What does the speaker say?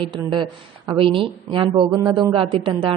ആയിട്ടുണ്ട്. അപ്പോൾ ഇനി ഞാൻ പോകുന്നതും കാത്തിട്ട് എന്താണ്?